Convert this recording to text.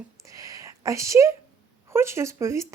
А ще хочу розповісти.